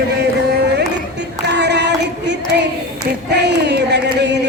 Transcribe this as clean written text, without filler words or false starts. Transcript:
തിത്താരാ തിത്തൈ തിത്തൈ.